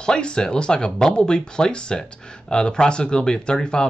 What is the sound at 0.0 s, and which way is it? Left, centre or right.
Speech, left.